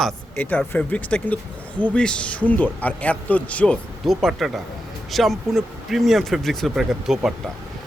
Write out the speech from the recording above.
এটার ফেব্রিক্সটা কিন্তু খুবই সুন্দর আর এত জোস দোপাট্টাটা সম্পূর্ণ প্রিমিয়াম ফেব্রিক্সের উপর একটা দোপাট্টা।